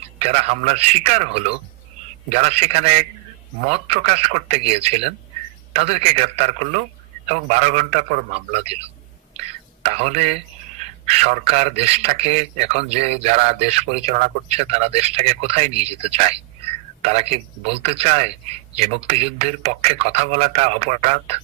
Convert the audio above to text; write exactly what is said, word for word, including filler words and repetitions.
যারা হামলার শিকার হলো, যারা সেখানে মত প্রকাশ করতে গিয়েছিলেন, তাদেরকে গ্রেপ্তার করলো এবং বারো ঘন্টা পর মামলা দিল। তাহলে সরকার দেশটাকে এখন যে যারা দেশ পরিচালনা করছে তারা দেশটাকে কোথায় নিয়ে যেতে চায়? তারা কি বলতে চায় যে মুক্তিযুদ্ধের পক্ষে কথা বলাটা অপরাধ?